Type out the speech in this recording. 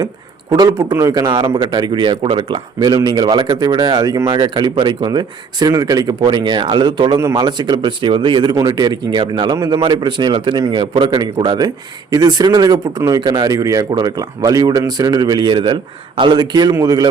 குடல் புற்றுநோய்க்கான ஆரம்ப கட்ட அறிகுறியாக கூட இருக்கலாம். மேலும் நீங்கள் வழக்கத்தை விட அதிகமாக கழிப்பறைக்கு வந்து சிறுநீர் கழிக்க போறீங்க அல்லது தொடர்ந்து மலச்சிக்கல் பிரச்சனையை வந்து எதிர்கொண்டுட்டே இருக்கீங்க அப்படின்னாலும் இந்த மாதிரி பிரச்சனை எல்லாத்தையும் நீங்கள் புறக்கணிக்க கூடாது. இது சிறுநீரக புற்றுநோய்க்கான அறிகுறியாக கூட இருக்கலாம். வலியுடன் சிறுநீர் வெளியேறுதல் அல்லது கீழ் முதுகில்.